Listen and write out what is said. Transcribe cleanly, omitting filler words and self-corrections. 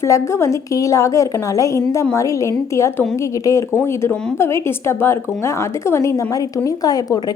Plug வந்து கீழாக இருக்கனால இந்த மாதிரி லென்த்தியாக தொங்கிக்கிட்டே இருக்கும். இது ரொம்பவே டிஸ்டர்பாக இருக்குங்க. அதுக்கு வந்து இந்த மாதிரி துணி காய போடுற.